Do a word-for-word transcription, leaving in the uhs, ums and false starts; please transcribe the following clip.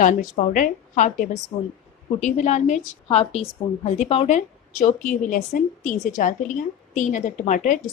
लाल मिर्च powder, half table spoon कुटी हुई लाल मिर्च, हाफ टी स्पून हल्दी पाउडर, चॉप की हुई लहसुन तीन से चार कलियाँ, तीन अदद टमाटर।